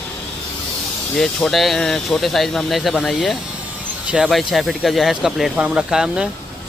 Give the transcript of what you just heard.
ये छोटे छोटे साइज़ में हमने इसे बनाई है। 6 बाई 6 फीट का जो है इसका प्लेटफार्म रखा है हमने।